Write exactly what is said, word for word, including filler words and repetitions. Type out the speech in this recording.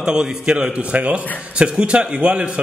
Altavoz izquierdo de tu G dos, se escucha igual el sonido.